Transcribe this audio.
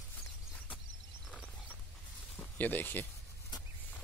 ये देखिए।